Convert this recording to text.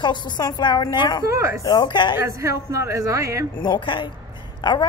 Coastal Sunflower now? Of course. Okay. As health nut as I am. Okay. All right.